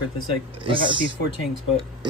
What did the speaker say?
It's like I got these 4 tanks, but.